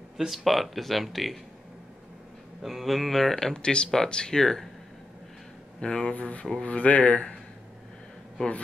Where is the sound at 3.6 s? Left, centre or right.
Left.